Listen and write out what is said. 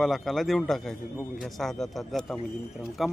लाखाला देऊन टाकायचे. बघून घ्या, सहा दातामध्ये मित्रांनो.